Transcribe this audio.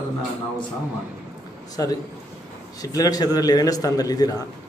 ಅದನ್ನು ನಾವು ಸಹ ಮಾಡ್ತೀವಿ. ಸರ್, ಶಿಡ್ಲಘಟ್ಟ ಕ್ಷೇತ್ರದಲ್ಲಿ ಎರಡನೇ ಸ್ಥಾನದಲ್ಲಿದ್ದೀರಾ.